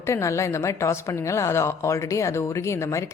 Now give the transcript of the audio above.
நல்லா இந்த மாதிரி டாஸ் பண்ணிங்கனால அது ஆல்ரெடி அது உருகி இந்த மாதிரி.